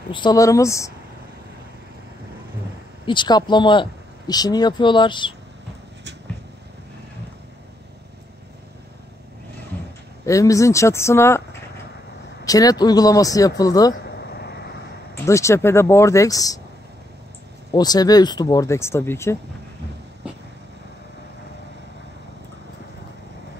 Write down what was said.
Ustalarımız iç kaplama işini yapıyorlar. Evimizin çatısına kenet uygulaması yapıldı. Dış cephede Bordex, OSB üstü Bordex tabii ki.